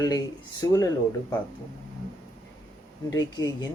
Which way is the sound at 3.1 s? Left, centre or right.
Centre.